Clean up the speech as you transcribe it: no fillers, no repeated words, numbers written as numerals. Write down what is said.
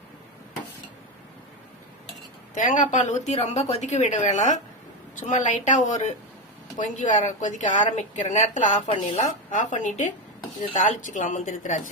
தேங்காய் பால் ஊற்றி ரொம்ப கொதிக்க விட வேணாம். சும்மா லைட்டாக ஒரு பொங்கி வர கொதிக்க ஆரம்பிக்கிற நேரத்தில் ஆஃப் பண்ணிடலாம். ஆஃப் பண்ணிட்டு இது தாளிச்சுக்கலாம் முந்திரி திராட்சை.